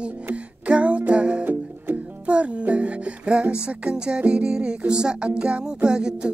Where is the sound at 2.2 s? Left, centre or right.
Right.